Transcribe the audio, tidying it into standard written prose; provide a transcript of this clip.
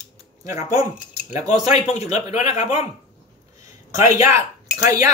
นะครับผมแล้วก็ใส่ผงชูรสไปด้วยนะครับผม ใครยาก